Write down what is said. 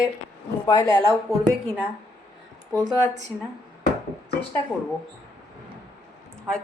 Mobile allow করবে কি না বলতে পারছি না, চেষ্টা করব।